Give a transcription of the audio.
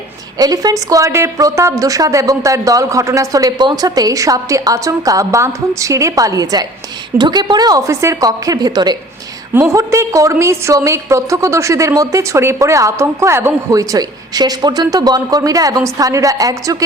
Elephant স্কোয়াডের প্রতাপ দুসাদ এবং তার দল ঘটনাস্থলে পৌঁছাতেই সাপটি আচমকা বাঁধন ছিঁড়ে পালিয়ে যায়, ঢুকে পড়ে অফিসের কক্ষের ভেতরে। মুহূর্তে কর্মী, শ্রমিক, প্রত্যক্ষদর্শীদের মধ্যে ছড়িয়ে পড়ে আতঙ্ক এবং হইচই। শেষ পর্যন্ত বনকর্মীরা এবং স্থানীয়রা একযোগে।